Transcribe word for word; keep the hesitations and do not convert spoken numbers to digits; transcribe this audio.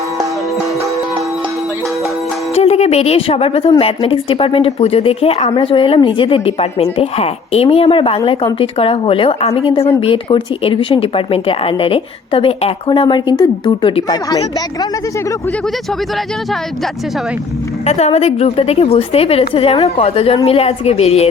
Hostel থেকে বেরিয়ে সবার প্রথম ম্যাথমেটিক্স ডিপার্টমেন্টের পুজো দেখে আমরা চলে এলাম নিজেদের ডিপার্টমেন্টে। হ্যাঁ, এম এ আমার বাংলায় কমপ্লিট করা হলেও আমি কিন্তু এখন বিএড করছি এডুকেশন ডিপার্টমেন্টের আন্ডারে। তবে এখন আমার কিন্তু দুটো ডিপার্টমেন্ট। ভালো ব্যাকগ্রাউন্ড আছে, সেগুলো খুঁজে খুঁজে ছবি তোলার জন্য সবাই- যাচ্ছে সবাই। তো আমাদের গ্রুপটা দেখে বুঝতেই পেরেছো যে আমরা কতজন মিলে আজকে বেরিয়ে।